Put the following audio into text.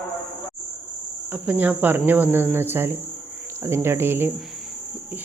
അപ്പം ഞാൻ പറഞ്ഞു വന്നതെന്ന് വെച്ചാൽ അതിന്റെ ഇടയിൽ.